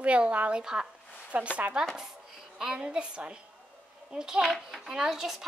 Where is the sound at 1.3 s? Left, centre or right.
Right.